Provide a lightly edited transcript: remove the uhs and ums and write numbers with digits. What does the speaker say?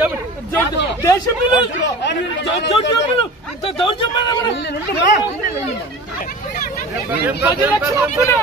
దేశంలో ఇంత దౌర్జన్యమైన 10 లక్షల అప్పులు.